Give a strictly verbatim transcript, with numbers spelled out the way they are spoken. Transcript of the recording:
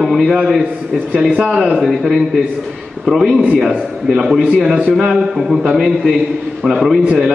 Unidades especializadas de diferentes provincias de la Policía Nacional, conjuntamente con la provincia de la